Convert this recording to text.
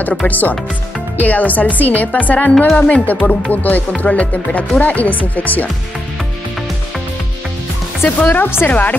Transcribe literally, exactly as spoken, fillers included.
Cuatro personas. Llegados al cine, pasarán nuevamente por un punto de control de temperatura y desinfección. Se podrá observar.